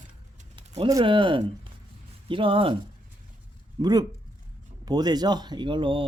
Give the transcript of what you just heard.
오늘은 이런 무릎 보호대죠. 이걸로.